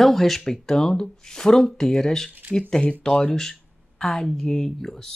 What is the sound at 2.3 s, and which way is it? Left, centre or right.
Speech, right.